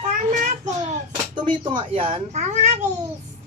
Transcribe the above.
Kamatis. Tomato nga yan. Kamatis.